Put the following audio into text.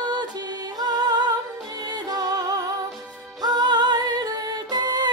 의지합니다. 밝을 때.